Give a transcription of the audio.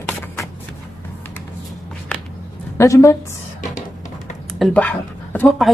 نجمة البحر، أتوقع.